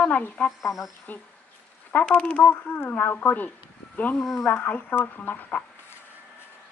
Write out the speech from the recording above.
余り経った後、再び暴風雨が起こり、元軍は敗走しました。